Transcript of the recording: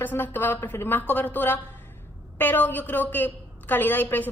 Personas que van a preferir más cobertura, pero yo creo que calidad y precio.